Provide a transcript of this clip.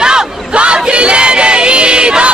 Katillere idam!